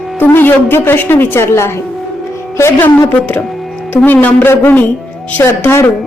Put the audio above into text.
तुम्ही योग्य प्रश्न विचारला आहे. हे ब्रह्मपुत्र, तुम्ही नम्र गुणी, श्रद्धाळू.